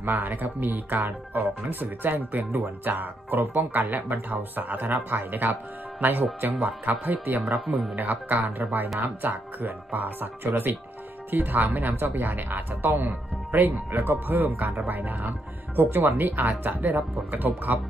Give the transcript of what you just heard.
มานะครับมีการออกหนังสือแจ้งเตือนด่วนจากกรมป้องกันและบรรเทาสาธารณภัยนะครับใน 6 จังหวัดครับให้เตรียมรับมือนะครับการระบายน้ำจากเขื่อนป่าสักชลสิทธิ์ที่ทางแม่น้ำเจ้าพระยาเนี่ยอาจจะต้องเร่งแล้วก็เพิ่มการระบายน้ำ6 จังหวัดนี้อาจจะได้รับผลกระทบครับ